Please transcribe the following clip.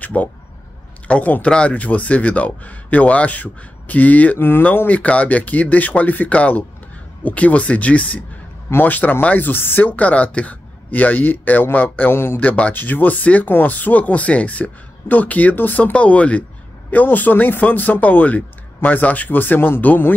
Futebol. Ao contrário de você, Vidal, eu acho que não me cabe aqui desqualificá-lo. O que você disse mostra mais o seu caráter, e aí é um debate de você com a sua consciência, do que do Sampaoli. Eu não sou nem fã do Sampaoli, mas acho que você mandou muito.